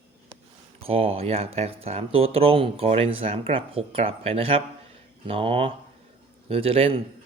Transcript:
ก็อยากแตก 3 ตัวตรงก็เล่น 3 กลับ 6 กลับไปนะครับเนาะ หรือจะเล่น